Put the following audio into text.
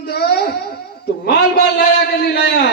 तो माल बाल लाया कि नहीं लाया?